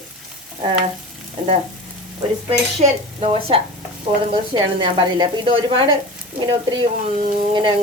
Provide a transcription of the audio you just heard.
എന്താ ഒരു സ്പെഷ്യൽ ദോശ, ഗോതമ്പ് ദോശയാണെന്ന് ഞാൻ പറഞ്ഞില്ല. അപ്പോൾ ഇത് ഒരുപാട് ഇങ്ങനെ ഒത്തിരി ഇങ്ങനെ.